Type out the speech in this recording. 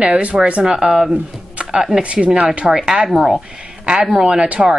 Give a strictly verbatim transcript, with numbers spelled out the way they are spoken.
Knows, whereas an, um, uh, excuse me, not Atari, Admiral, Admiral and Atari.